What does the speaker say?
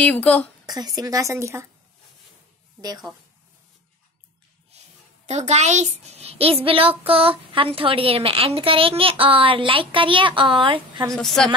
को सिंहासन दिखा, देखो। तो गाइस इस ब्लॉग को हम थोड़ी देर में एंड करेंगे और लाइक करिए और हम।